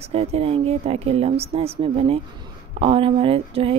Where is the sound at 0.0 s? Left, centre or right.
Right.